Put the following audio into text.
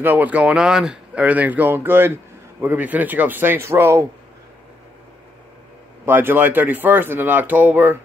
Know what's going on. Everything's going good. We're going to be finishing up Saints Row by July 31st, and then October.